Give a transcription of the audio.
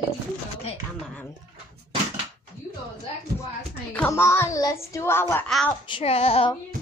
Okay, I'm on. You know exactly why it's hanging. Come on, let's do our outro.